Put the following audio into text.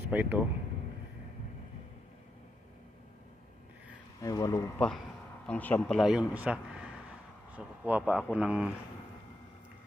Pa ito. Ay, walo pa. Pang siyam pala yun isa. So kukuha pa ako ng